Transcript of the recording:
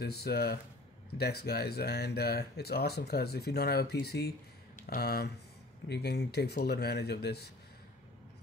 This DeX, guys, and it's awesome because if you don't have a PC, you can take full advantage of this.